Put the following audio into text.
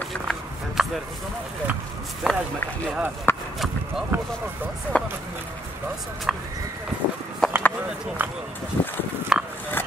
Biraz. Ama o zaman daha sağlam. Daha sağlam.